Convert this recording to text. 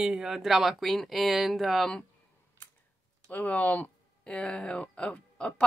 Drama queen, and a